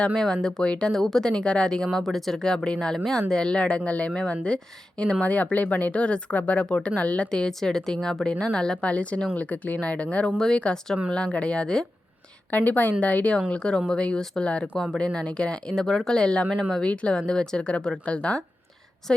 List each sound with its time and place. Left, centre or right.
0.0 s speech: centre
0.9 s a woman's voice: centre
1.3 s a woman's voice: left
7.3 s a woman's voice: centre
10.3 s a woman's voice: centre
11.3 s speech: left
12.5 s speech: left
13.5 s speech: centre